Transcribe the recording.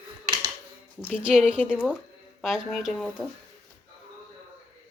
ভিজিয়ে রেখে দেব 5 মিনিটের মতো।